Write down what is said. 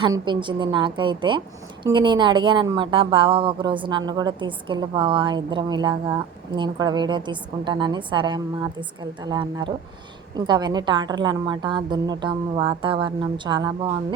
అనిపించింది నాకైతే. ఇంక నేను అడిగాను అనమాట, బావా ఒకరోజు నన్ను కూడా తీసుకెళ్ళి బావా, ఇద్దరం ఇలాగా నేను కూడా వీడియో తీసుకుంటానని. సరే అమ్మా తీసుకెళ్తాలే అన్నారు. ఇంకా అవన్నీ టాటర్లు అనమాట దున్నటం, వాతావరణం చాలా బాగుంది.